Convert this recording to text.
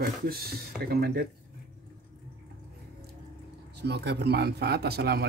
Bagus, recommended. Semoga bermanfaat. Assalamualaikum.